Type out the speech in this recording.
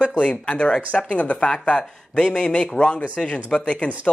Quickly, and they're accepting of the fact that they may make wrong decisions, but they can still